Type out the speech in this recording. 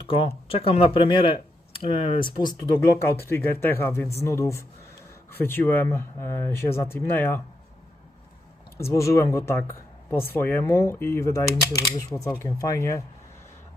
Czekam na premierę spustu do Glocka od TriggerTecha, więc z nudów chwyciłem się za Timneya. Złożyłem go tak po swojemu i wydaje mi się, że wyszło całkiem fajnie.